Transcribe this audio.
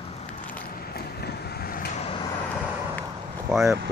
Quiet.